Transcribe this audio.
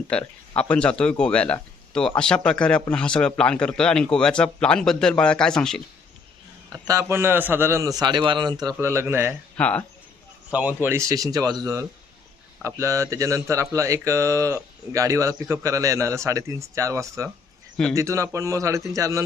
नंतर आपण जातोय गोव्याला. तो अशा प्रकारे आपण हा सगळं प्लॅन करतोय. आणि गोव्याचा प्लॅनबद्दल बाळा काय सांगशील? आता आपण साधारण 12:30 नंतर आपलं लग्न आहे. सावंतवाडी स्टेशनच्या बाजूजवळ आपला. त्याच्यानंतर आपला एक गाडीवाला पिकअप करायला येणार आहे 3:30-4 वाजता. तर तिथून आपण मग 3:30-4 नंतर.